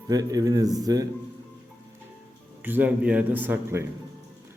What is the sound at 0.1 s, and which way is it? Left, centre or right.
Speech, centre.